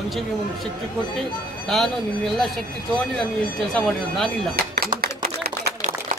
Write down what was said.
ಮನುಷ್ಯನಿಗೆ ಒಂದು ಶಕ್ತಿ ಕೊಟ್ಟು ನಾನು ನಿನ್ನೆಲ್ಲ ಶಕ್ತಿ ತೊಗೊಂಡು ನಾನು ಇಲ್ಲಿ ಕೆಲಸ ಮಾಡಿರೋದು, ನಾನಿಲ್ಲ. ನಿಮ್ಮ ಶಕ್ತಿ ನಾನು.